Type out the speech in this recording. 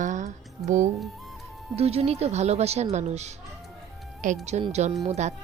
বউ দুজনই তো ভালোবাসার মানুষ, একজন জন্মদাতা।